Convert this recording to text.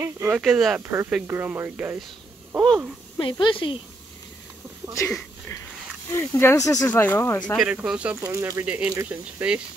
Look at that perfect grill mark, guys. Oh, my pussy. Genesis is like, oh, is that? Get a close up on Everyday Anderson's face.